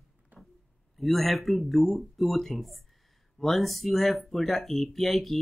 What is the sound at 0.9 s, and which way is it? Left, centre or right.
Speech, centre.